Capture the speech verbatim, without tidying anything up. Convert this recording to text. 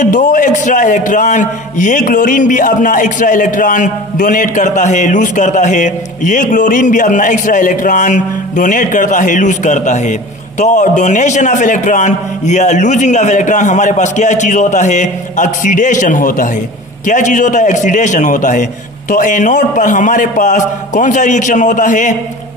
दो extra electron, ये chlorine भी अपना extra electron donate करता है, लूज करता है, ये क्लोरीन भी अपना extra electron donate करता है, लूज करता है। तो donation of electron या losing of electron हमारे पास क्या चीज़ होता है? ऑक्सीडेशन होता है। क्या चीज़ होता है? ऑक्सीडेशन होता है। तो एनोड पर हमारे पास कौन सा रिएक्शन होता है?